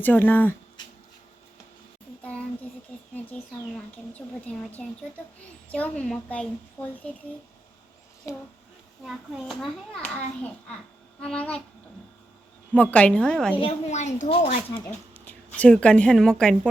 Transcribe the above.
જો ના. સીતારામ, જય શ્રી કૃષ્ણ, જય સ્વામી. કેમ છો બધા? મજામાં છો? તો જો હું મકાઈ ફોલતી હતી. જો આખો એમાં હે, આ હે, આમાં નાખ્યું. મકાઈને હોય વાલી. એટલે હું આને ધોવા જાજો. જીવકાની હે ને મકાઈને.